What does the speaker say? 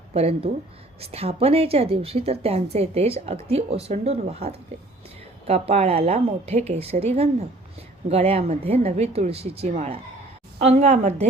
परंतु स्थापनेच्या दिवशी तर त्यांचे तेज अगदी ओसंडून वाहत होते. कपाळाला मोठे केशरी गंध, गळ्यामध्ये नवी तुळशीची माळा, अंगामध्ये.